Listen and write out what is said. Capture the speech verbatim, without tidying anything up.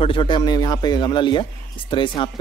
छोटे छोटे हमने यहाँ पे गमला लिया, इस तरह से यहाँ पे।